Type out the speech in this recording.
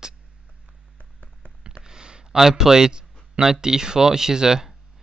I played knight d4, which is a